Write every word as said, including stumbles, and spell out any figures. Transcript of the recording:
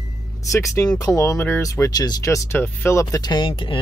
sixteen kilometers, which is just to fill up the tank. And